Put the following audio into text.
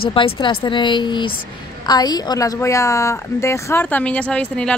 Sepáis que las tenéis ahí, os las voy a dejar. También ya sabéis, tenéis las